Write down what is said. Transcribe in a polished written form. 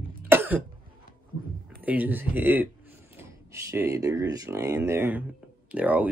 They just hit. Shit, they're just laying there. They're always.